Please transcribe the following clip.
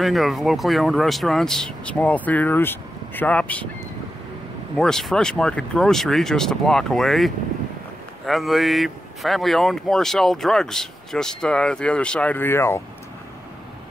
Of locally owned restaurants, small theaters, shops, Morse Fresh Market Grocery just a block away, and the family-owned Morsell Drugs just the other side of the L.